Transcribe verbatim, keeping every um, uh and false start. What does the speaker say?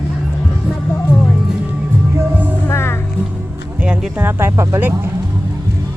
Ma doon. Ma. Ayan, dito na tayo pabalik.